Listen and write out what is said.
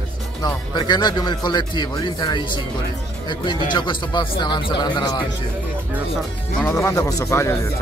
No, perché noi abbiamo il collettivo, l'Inter i singoli, e quindi già questo basta e avanza per andare avanti. Ma una domanda posso fare, direttore?